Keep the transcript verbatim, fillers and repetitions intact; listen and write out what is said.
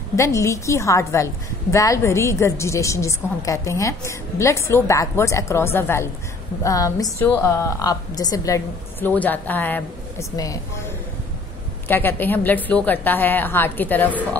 Then leaky heart valve, valve regurgitation जिसको हम कहते हैं, blood flow backwards across the valve. Means जो uh, आप जैसे ब्लड फ्लो जाता है इसमें क्या कहते हैं, ब्लड फ्लो करता है हार्ट की तरफ।